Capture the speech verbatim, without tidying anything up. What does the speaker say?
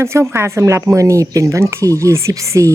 ท่านผู้ชมคะสำหรับมื้อนี้เป็นวันที่ ยี่สิบสี่